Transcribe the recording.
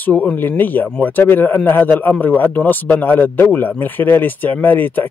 سوء للنية، معتبرا أن هذا الأمر يعد نصبا على الدولة من خلال استعمال.